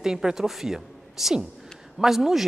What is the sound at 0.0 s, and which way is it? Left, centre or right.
Speech, centre.